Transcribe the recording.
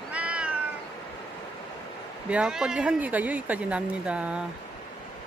매화꽃 향기가 여기까지 납니다.